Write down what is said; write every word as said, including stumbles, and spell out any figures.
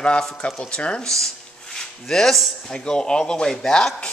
Off a couple turns. This, I go all the way back.